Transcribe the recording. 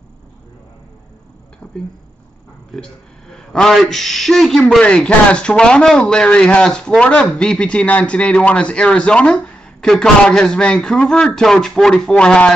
Copy. Paste. All right, Shake and Break has Toronto. Larry has Florida. VPT 1981 has Arizona. Kakog has Vancouver. Toch 44 has